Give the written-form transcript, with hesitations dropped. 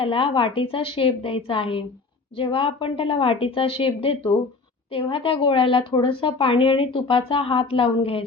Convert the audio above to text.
त्याला वाटीचा शेप द्यायचा आहे. जेव्हा आपण त्याला वाटीचा शेप देतो तेव्हा त्या गोळ्याला थोडंसं पाणी आणि तुपाचा हात लावून घ्यायचा.